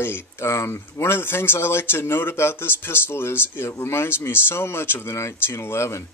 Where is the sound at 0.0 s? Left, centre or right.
Left.